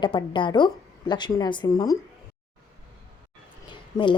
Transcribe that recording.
బయటపడ్డాడు లక్ష్మీనరసింహం.